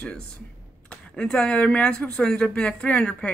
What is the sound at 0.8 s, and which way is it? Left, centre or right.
Speech, centre.